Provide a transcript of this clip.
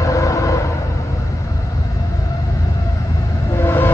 (no speech)